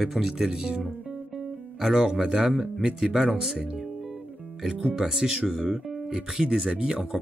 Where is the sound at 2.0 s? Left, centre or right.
Centre.